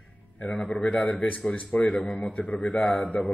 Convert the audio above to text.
Era una proprietà del vescovo di Spoleto, come molte proprietà dopo